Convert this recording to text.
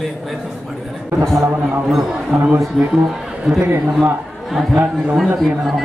ಪ್ರಯತ್ನ ಮಾಡಿದ್ದಾರೆ. ಫಲವನ್ನು ನಾವು ಅನುಭವಿಸಬೇಕು. ಜೊತೆಗೆ ನಮ್ಮ ಆಧ್ಯಾತ್ಮಿಕ ಉನ್ನತಿಯನ್ನು ನಾವು.